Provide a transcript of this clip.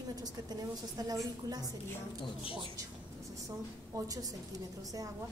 Que tenemos hasta la aurícula serían 8. Entonces son 8 centímetros de agua.